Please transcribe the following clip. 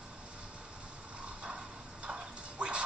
Wait.